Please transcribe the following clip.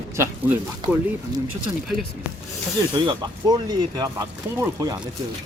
자, 오늘 막걸리 방금 첫 잔이 팔렸습니다. 사실 저희가 막걸리에 대한 홍보를 거의 안 했어요.